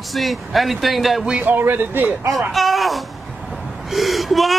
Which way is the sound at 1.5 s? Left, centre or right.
Right.